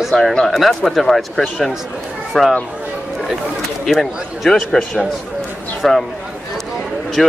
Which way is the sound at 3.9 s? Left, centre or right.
Centre.